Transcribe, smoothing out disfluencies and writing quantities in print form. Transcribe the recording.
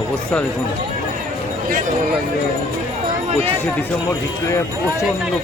অবস্থা দেখুন, 25শে December Victoria প্রচণ্ড।